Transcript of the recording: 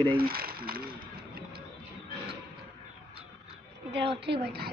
इधर उठी बैठा।